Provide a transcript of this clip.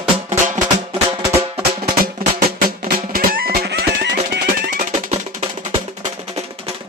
(no speech)